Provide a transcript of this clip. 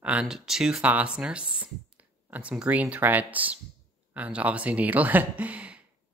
And two fasteners and some green thread and obviously needle.